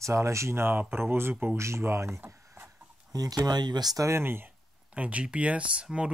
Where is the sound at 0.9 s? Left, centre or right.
Right.